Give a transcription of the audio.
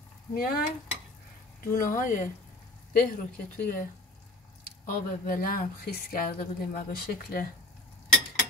میایم دونه های به رو که توی آب ولرم خیس کرده بودیم و به شکل.